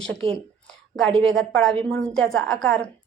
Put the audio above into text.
शकेल. गाडी वेगात पळावी म्हणून त्याचा आकार.